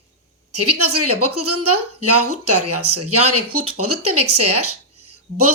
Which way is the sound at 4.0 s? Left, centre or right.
Right.